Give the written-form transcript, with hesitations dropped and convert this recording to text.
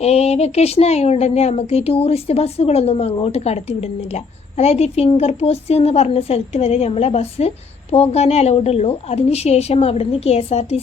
Vacation ആയതുകൊണ്ട് തന്നെ നമുക്ക് ടൂറിസ്റ്റ് ബസ്സുകളൊന്നും അങ്ങോട്ട് കടത്തി വിടുന്നില്ല. അതായത് ഈ ഫിംഗർ പോസ്റ്റ് എന്ന് പറഞ്ഞ സ്ഥലത്ത് വരെ നമ്മളെ ബസ് പോകാനേ അലൗഡുള്ളൂ. അതിനുശേഷം അവിടുന്ന് KSRTC.